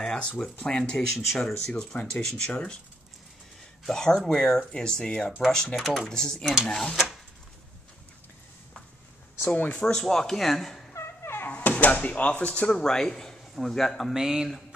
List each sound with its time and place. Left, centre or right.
0.0 s a sound: left
0.4 s speech: centre
0.9 s speech: centre
3.8 s speech: centre
5.8 s speech: centre
6.0 s speech: centre
9.6 s speech: left
9.9 s speech: centre
10.9 s a sound: left
11.5 s speech: left; by 14.1 s centre
14.1 s speech: centre